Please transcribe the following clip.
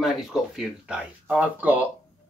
Manty's got for you today. I've got